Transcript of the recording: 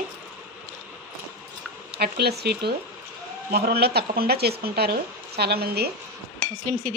అటుకుల స్వీటు మొహరంలో తప్పకుండా చేసుకుంటారు చాలామంది ముస్లిమ్స్. ఇది.